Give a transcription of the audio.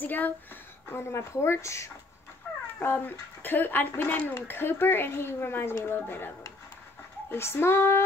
Ago onto my porch. We named him Cooper, and he reminds me a little bit of him. He's small.